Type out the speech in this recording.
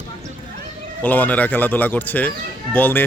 পোলাপানেরা খেলাধুলা করছে, বল নিয়ে।